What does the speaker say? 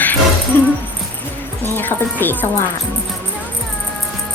นี่เขาเป็นสีสว่าง